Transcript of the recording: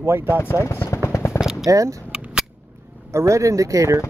White dot sights and a red indicator.